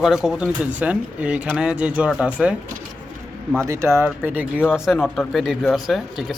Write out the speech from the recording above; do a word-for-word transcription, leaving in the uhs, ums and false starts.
করে কবুতর নিতে চাইছেন, এইখানে যে জোড়াটা আছে, মাদিটার পেডিগ্রিও আছে, নটটার পেডিগ্রিও আছে, ঠিক আছে।